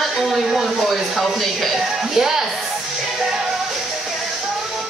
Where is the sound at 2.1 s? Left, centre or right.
Centre.